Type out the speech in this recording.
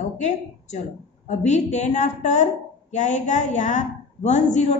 Okay, चलो अभी 10 after क्या आएगा, यहाँ 10।